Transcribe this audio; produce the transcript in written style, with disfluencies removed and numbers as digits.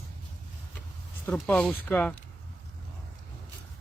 Стропа вузька.